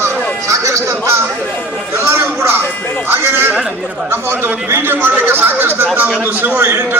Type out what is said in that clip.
ಸಹಕರಿಸಿದಂತ ಎಲ್ಲರಿಗೂ ಕೂಡ, ಹಾಗೇನೆ ನಮ್ಮ ಒಂದು ಮೀಟಿಂಗ್ ಮಾಡಲಿಕ್ಕೆ ಸಹಕರಿಸಿದಂತ ಒಂದು ಶಿವ.